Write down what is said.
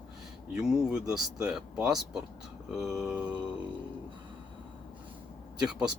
Йому ви дасте паспорт, техпаспорт.